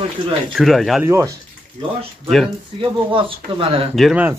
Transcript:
Kurak. Kurak, hali yosh. Yosh, birinchisiga bo'g'oz chiqdi mana. German.